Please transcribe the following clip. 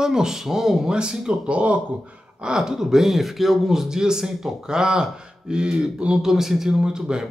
É meu som, não é assim que eu toco. Ah, tudo bem, fiquei alguns dias sem tocar e não estou me sentindo muito bem.